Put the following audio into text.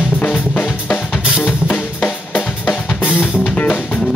(no speech)